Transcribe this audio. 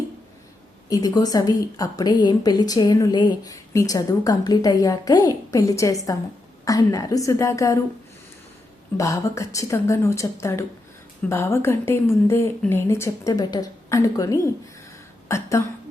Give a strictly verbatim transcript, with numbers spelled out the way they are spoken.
ఇదిగో సవి, అప్పుడే ఏం పెళ్లి చేయనులే, నీ చదువు కంప్లీట్ అయ్యాకే పెళ్లి చేస్తాము అన్నారు సుధాగారు. బావ ఖచ్చితంగా నో చెప్తాడు, బావ కంటే ముందే నేనే చెప్తే బెటర్ అనుకొని, అత్త.